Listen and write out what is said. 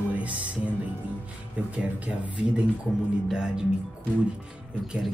Florescendo em mim. Eu quero que a vida em comunidade me cure. Eu quero